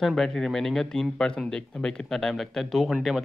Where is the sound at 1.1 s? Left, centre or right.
Centre.